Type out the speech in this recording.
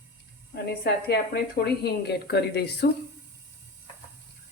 અને સાથે આપણે થોડી હિંગ એડ કરી દઈશું.